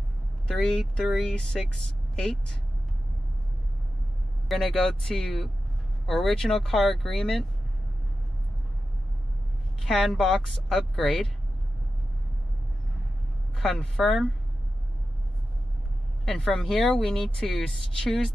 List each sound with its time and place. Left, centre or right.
0.5 s speech: centre
4.5 s speech: centre
9.8 s speech: centre
13.6 s speech: centre
16.3 s speech: centre